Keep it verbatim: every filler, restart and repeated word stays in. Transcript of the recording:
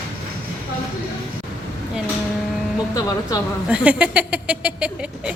음. 먹다 말았잖아.